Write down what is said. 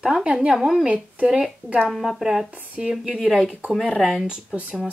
E andiamo a mettere gamma prezzi. Io direi che come range possiamo